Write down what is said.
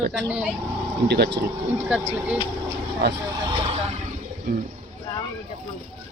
కానీ ఇంటి ఖర్చులు. ఇంటి ఖర్చులకి.